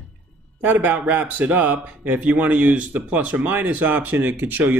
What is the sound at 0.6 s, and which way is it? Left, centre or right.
Speech, right.